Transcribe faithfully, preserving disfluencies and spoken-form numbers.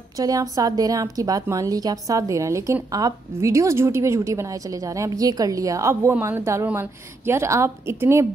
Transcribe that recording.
चलें, आप साथ दे रहे हैं, आपकी बात मान ली कि आप साथ दे रहे हैं, लेकिन आप वीडियोस झूठी पे झूठी बनाए चले जा रहे हैं। अब ये कर लिया, अब वो अमानत डालो मान, यार आप इतने।